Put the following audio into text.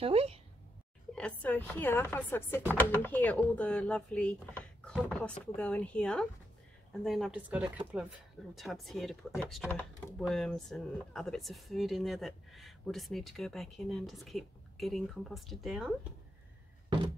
Shall we? Yeah, so here, once I've sifted it in here, all the lovely compost will go in here. And then I've just got a couple of little tubs here to put the extra worms and other bits of food in there that we'll just need to go back in and just keep getting composted down.